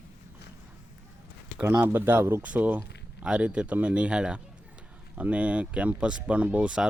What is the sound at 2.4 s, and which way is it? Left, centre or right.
Speech, centre.